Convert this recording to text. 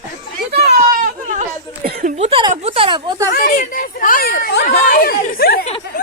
Bu taraf, bu taraf, o tarafta değil. Hayır, o hayır.